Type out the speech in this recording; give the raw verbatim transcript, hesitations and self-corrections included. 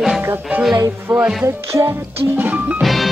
A play for the caddy.